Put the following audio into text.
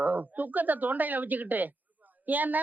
துக்கத்தை தொண்டையில வச்சுக்கிட்டு ஏன்னா.